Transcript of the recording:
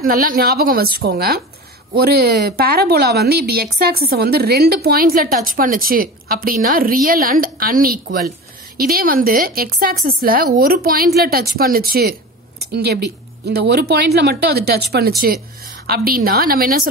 நல்லா ஞாபகம் வச்சுக்கோங்க. ஒரு பாரபோலா வந்து இப்படி எக்ஸ் ஆக்சிஸை வந்து ரெண்டு பாயிண்ட்ல டச் பண்ணுச்சு அப்படின்னா real and unequal. இதே வந்து எக்ஸ் ஆக்சிஸ்ல ஒரு பாயிண்ட்ல டச் பண்ணுச்சு, இங்க எப்படி இந்த ஒரு பாயிண்ட்ல மட்டும் அது டச் பண்ணுச்சு அப்படின்னா நம்ம என்ன